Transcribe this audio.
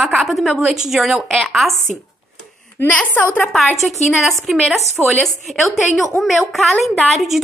A capa do meu bullet journal é assim. Nessa outra parte aqui, né, nas primeiras folhas, eu tenho o meu calendário de